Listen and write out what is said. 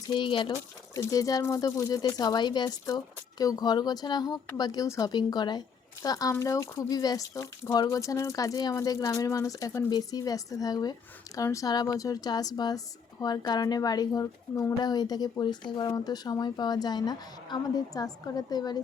সেই গেল। তো যে যার মতো পুজোতে সবাই ব্যস্ত, কেউ ঘর গোছানো হোক বা কেউ শপিং করায়। তো আমরাও খুবই ব্যস্ত। ঘর গোছানোর কাজেই আমাদের গ্রামের মানুষ এখন বেশি ব্যস্ত থাকবে, কারণ সারা বছর চাষবাস হওয়ার কারণে বাড়িঘর নোংরা হয়ে থাকে, পরিষ্কার করার মতো সময় পাওয়া যায় না। আমাদের চাষ করা তো এবারে।